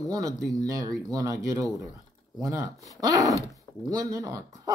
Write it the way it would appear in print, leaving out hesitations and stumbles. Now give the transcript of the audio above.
Want to be married when I get older. Why not? Women are.